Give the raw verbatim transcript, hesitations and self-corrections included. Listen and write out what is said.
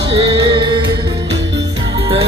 Ṣe.